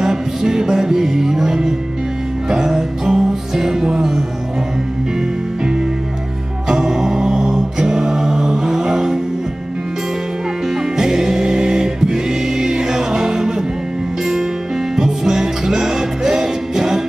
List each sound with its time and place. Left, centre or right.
0.0 s music: centre
6.7 s mantra: centre
10.7 s music: centre
15.0 s music: centre